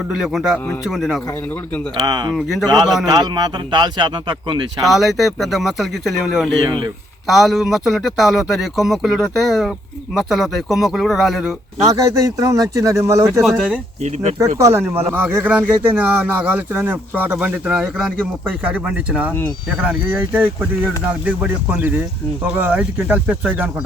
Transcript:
అడ్డు లేకుండా మంచిగా ఉంది నాకు. గింజ కూడా బాగానే ఉంది. తాలు మాత్రం తాలు శాతం తక్కువ ఉంది చాలా. తాళైతే పెద్ద మచ్చలు గిచ్చలు ఏం లేవండి. ఏం లేవు. తాలు మచ్చలు ఉంటే తాలు అవుతాయి, కొమ్మకులు వస్తే మచ్చలు అవుతాయి, కొమ్మకులు కూడా రాలేదు. నాకైతే ఇంతనం నచ్చిందండి. మళ్ళీ వచ్చేసి ఇది నేను పెట్టుకోవాలండి. మళ్ళీ నాకు ఎకరానికి అయితే నాకు ఆలోచన, నేను తోట పండించిన ఎకరానికి 30 కాడి పండించిన ఎకరానికి అయితే కొద్దిగా 7 నాకు దిగుబడి ఎక్కువ ఉంది. ఇది ఒక 5 క్వింటాలు పెచ్చు ఐదు అనుకుంటా.